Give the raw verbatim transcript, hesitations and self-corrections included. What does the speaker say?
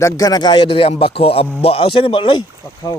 Daghan na kayo diri ang bako. Aba, oh, sino ba loy? Bakhaw.